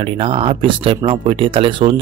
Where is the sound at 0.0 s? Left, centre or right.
Right.